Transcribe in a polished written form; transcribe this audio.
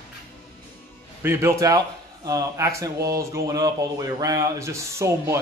Being built out, accent walls going up all the way around. There's just so much.